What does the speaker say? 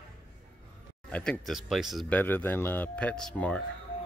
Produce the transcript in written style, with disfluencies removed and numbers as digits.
I think this place is better than PetSmart.